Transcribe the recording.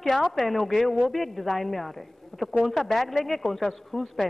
क्या पहनोगे वो भी एक डिजाइन में आ रहा है, मतलब कौन सा बैग लेंगे, कौन सा शूज पहन।